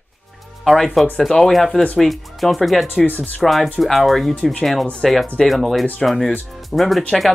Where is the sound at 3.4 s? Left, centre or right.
Centre.